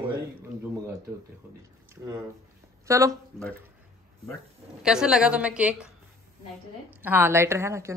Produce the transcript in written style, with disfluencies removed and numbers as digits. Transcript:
जो मंगाते होते खुद ही। चलो बैठ बैठ। कैसे लगा तुम्हें केक? हाँ लाइटर है ना, क्यों?